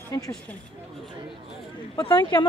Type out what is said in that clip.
Interesting. Well, thank you. I'm